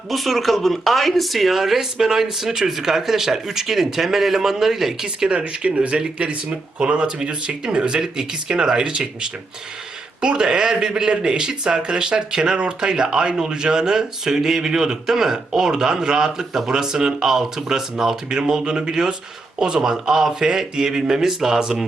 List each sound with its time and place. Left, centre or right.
0.1 s speech: centre
5.0 s speech: right
5.4 s speech: right; by 17.8 s centre
18.3 s speech: right